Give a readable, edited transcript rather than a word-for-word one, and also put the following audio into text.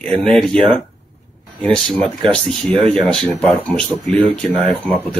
Ενέργεια είναι σημαντικά στοιχεία για να συνυπάρχουμε στο πλοίο και να έχουμε αποτελεσματικότητα.